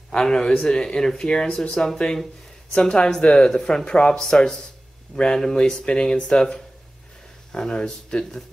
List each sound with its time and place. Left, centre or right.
0.2 s speech: centre
7.5 s speech: centre